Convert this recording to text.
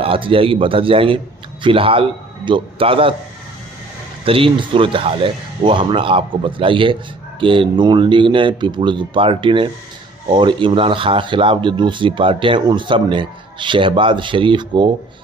आती जाएगी, बताते जाएंगे। फ़िलहाल जो ताज़ा तरीन सूरत हाल है वो हमने आपको बतलाई है कि नून लीग ने, पीपुल्स पार्टी ने और इमरान खान के ख़िलाफ़ जो दूसरी पार्टियाँ हैं उन सब ने शहबाज शरीफ को।